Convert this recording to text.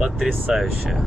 Потрясающая.